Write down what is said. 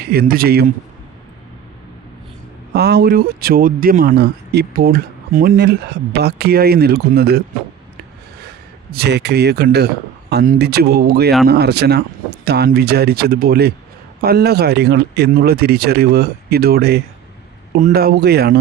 എന്തു ചെയ്യും? ആ ഒരു ചോദ്യമാണ് ഇപ്പോൾ മുന്നിൽ ബാക്കിയായി നിൽക്കുന്നത്. ജെകെയെ കണ്ട് അന്തിച്ചു പോവുകയാണ് അർച്ചന. താൻ വിചാരിച്ചതുപോലെ അല്ല കാര്യങ്ങൾ എന്നുള്ള തിരിച്ചറിവ് ഇതോടെ ഉണ്ടാവുകയാണ്.